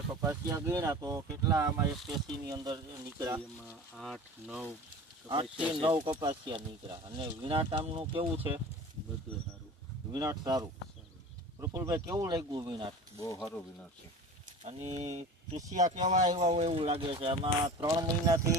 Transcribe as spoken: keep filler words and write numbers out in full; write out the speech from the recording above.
કપાસિયા ગણ્યા તો કેટલા આમાં એક પેશીની અંદર નીકળ્યા? એમાં આઠ નવ. આઠ થી નવ કપાસિયા નીકળ્યા. અને વીણાટામનું કેવું છે? બધું સારું. વીણાટ સારું. પ્રફુલભાઈ, કેવું લાગ્યું વીણાટ? બહુ સારું વિનાશ છે. અને ચૂસિયા કેવા આવ્યા હોય એવું લાગે છે આમાં ત્રણ મહિનાથી?